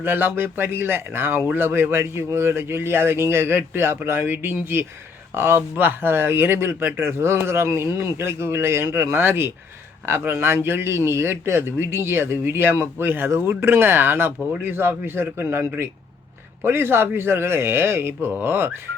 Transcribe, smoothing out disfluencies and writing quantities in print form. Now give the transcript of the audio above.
உள்ளெல்லாம் போய் படிக்கல. நான் உள்ளே போய் படித்து உங்கள்கிட்ட சொல்லி அதை நீங்கள் கேட்டு அப்புறம் விடிஞ்சு அப்பா இரவில் பெற்ற சுதந்திரம் இன்னும் கிடைக்கவில்லை என்ற மாதிரி அப்புறம் நான் சொல்லி நீ கேட்டு அது விடிஞ்சு அது விடியாமல் போய் அதை விட்ருங்க. ஆனால் போலீஸ் ஆஃபீஸருக்கு நன்றி. போலீஸ் ஆஃபீஸர்களே இப்போது.